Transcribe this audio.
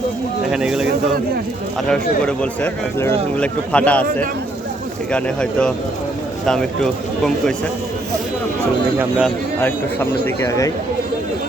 দেখেন এগুলো কিন্তু 1800 করে বলছে। আসলে রসুনগুলো একটু ফাটা আছে, এখানে হয়তো দাম একটু কম কইছে। চলুন দেখি আমরা আর একটু সামনের দিকে আগাই।